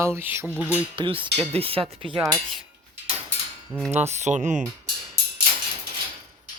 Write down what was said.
Що було і плюс 55 на сон. Ну,